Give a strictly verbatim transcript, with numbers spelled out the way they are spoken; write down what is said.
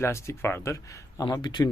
Lastik vardır. Ama bütün